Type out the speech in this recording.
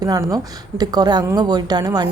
നടന്നു. എന്നിട്ട് കുറേ അങ്ങ് പോയിട്ടാണ്.